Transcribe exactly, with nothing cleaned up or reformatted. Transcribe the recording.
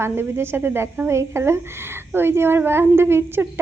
বান্ধবীদের সাথে দেখা হয়ে গেল। ওই যে আমার বান্ধবীর ছোট্ট।